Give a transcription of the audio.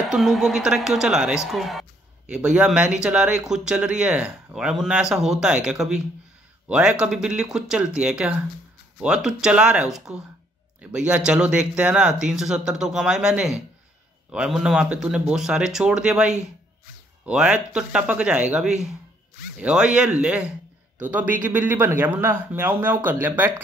तू नूबों की तरह क्यों चला रहा है इसको? ये भैया मैं नहीं चला रही, खुद चल रही है। ओए मुन्ना ऐसा होता है क्या कभी? ओए कभी बिल्ली खुद चलती है क्या? ओए तू चला रहा है उसको। भैया चलो देखते हैं ना, 370 तो कमाए मैंने। ओए मुन्ना वहाँ पे तूने बहुत सारे छोड़ दिए भाई। ओए तो टपक जाएगा अभी। ओए ये ले, तो बी की बिल्ली बन गया मुन्ना, म्याऊं म्याऊं कर लिया बैठ।